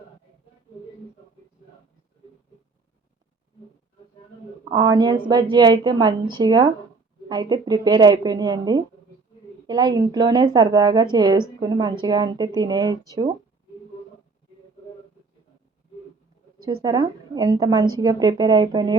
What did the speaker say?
Onions bajji అయితే మంచిగా అయితే ప్రిపేర్ అయిపోయినాయండి. ఇలా ఇంట్లోనే సరదాగా చేసుకుని మంచిగా అంటే తినేయచ్చు. చూసారా ఎంత మంచిగా ప్రిపేర్ అయిపోయినాయో.